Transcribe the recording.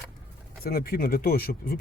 Це необхідно для того, щоб зуб.